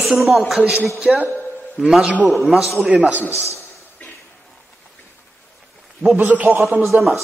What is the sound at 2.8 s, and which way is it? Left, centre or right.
Speech, centre.